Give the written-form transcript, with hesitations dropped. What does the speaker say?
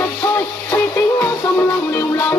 菜，吹得我心冷了冷。